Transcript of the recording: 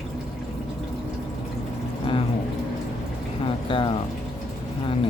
56 59 51.